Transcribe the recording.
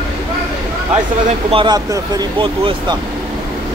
Hai să vedem cum arată feribotul ăsta.